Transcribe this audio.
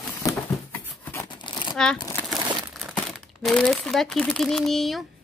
Ah, veio esse daqui pequenininho.